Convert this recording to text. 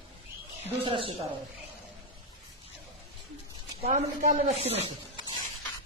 दूसरा स्वीकार हो। काम निकाल रस्सी में से।